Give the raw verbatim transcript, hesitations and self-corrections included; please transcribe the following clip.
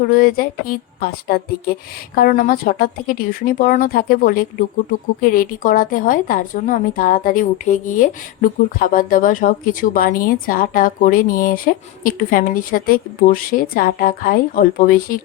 শুরু হয়ে যায় ঠিক পাঁচটার দিকে, কারণ আমার ছটার থেকে টিউশনি পড়ানো থাকে বলে ডুকু টুকুকে রেডি করাতে হয়। তার জন্য আমি তাড়াতাড়ি উঠে গিয়ে ডুকুর খাবার দাবার সব কিছু বানিয়ে চা টা করে নিয়ে এসে একটু ফ্যামিলির সাথে বসে চা টা খাই, অল্প বেশি।